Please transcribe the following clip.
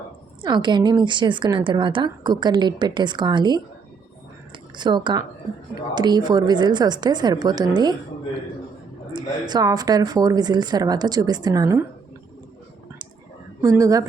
Okay అండి, mix చేసుకున్న తర్వాత కుక్కర్ లిడ్ పెట్టేసుకోవాలి. సో ఒక 3-4 విజిల్స్ వస్తే సరిపోతుంది. So after 4 whistles తర్వాత చూపిస్తున్నాను. ముందుగా.